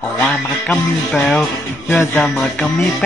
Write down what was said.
Oh, I'm a gummy bear. Yes, I'm a gummy bear.